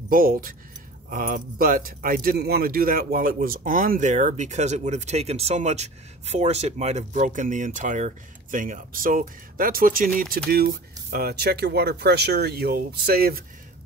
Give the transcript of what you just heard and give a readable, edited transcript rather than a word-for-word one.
Bolt, but I didn't want to do that while it was on there because it would have taken so much force it might have broken the entire thing up. So that's what you need to do. Check your water pressure. You'll save